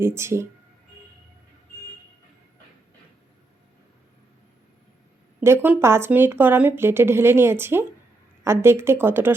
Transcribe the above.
দিচ্ছি। দেখুন 5 মিনিট পর আমি প্লেটে ঢেলে নিয়েছি আর দেখতে কতটা